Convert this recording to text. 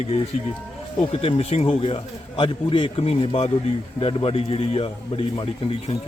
گئے سیگے، اوہ کتے مسنگ ہو گیا۔ اج پورے 1 مہینے بعد اوہدی ڈیڈ باڈی جیہڑی آ، بڑی ماڑی کنڈیشن چ۔